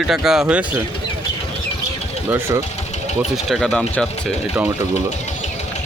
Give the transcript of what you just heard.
টাকা হয়েছে দর্শক, 25 টাকা দাম চাচ্ছে এই টমেটোগুলো।